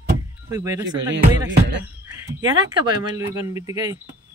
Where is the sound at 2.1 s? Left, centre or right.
Centre.